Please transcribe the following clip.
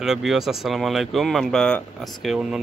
Hello viewers, আসসালামু আলাইকুম। আমরা আজকে অন্য